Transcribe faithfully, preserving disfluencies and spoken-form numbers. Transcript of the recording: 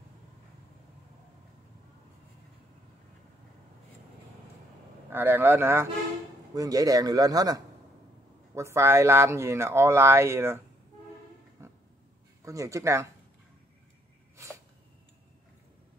À, đèn lên nè, nguyên dãy đèn đều lên hết nè. Wifi LAN gì nè, online gì nè, có nhiều chức năng.